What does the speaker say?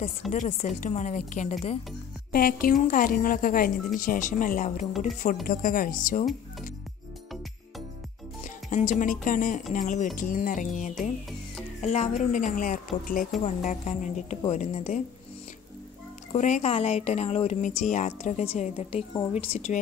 ടെസ്റ്റിന്റെ റിസൾട്ടുമാണ് വെക്കേണ്ടത്. പാക്കിങ്ങും കാര്യങ്ങളൊക്കെ കഴിഞ്ഞതിന് ശേഷം എല്ലാവരും കൂടി ഫുഡൊക്കെ കഴിച്ചു. 5 മണിക്കാണ് ഞങ്ങൾ വീട്ടിൽ നിന്നിറങ്ങിയത്. എല്ലാവരും ഉണ്ട് ഞങ്ങൾ എയർപോർട്ടിലേക്ക് കൊണ്ടാക്കാൻ വേണ്ടിയിട്ട് പോരുന്നത്. കുറേ കാലമായിട്ട് ഞങ്ങൾ ഒരുമിച്ച് യാത്രയൊക്കെ ചെയ്തിട്ട് ഈ കോവിഡ്.